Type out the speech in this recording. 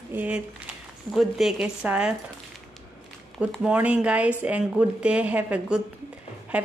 ये good day के साथ। Good morning guys and good day, have a